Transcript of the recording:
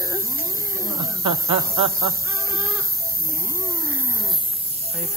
Yeah.